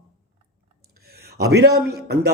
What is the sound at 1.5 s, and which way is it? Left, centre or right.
Speech, right.